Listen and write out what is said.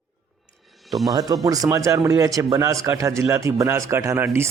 તો મહત્વપૂર્ણ સમાચાર મળી રહ્યા છે બનાસકાંઠા જિલ્લાથી. બનાસકાંઠાના.